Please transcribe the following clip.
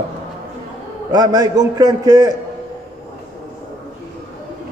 Right, mate, go and crank it.